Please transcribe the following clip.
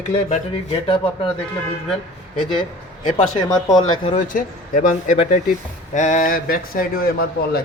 দেখলে ব্যাটারির get up আপনারা দেখলে বুঝবেন, এই যে এপাশে এমআর পাওয়ার লেখা রয়েছে এবং এই ব্যাটারিটির ব্যাক সাইডেও এমআর পাওয়ার লেখা।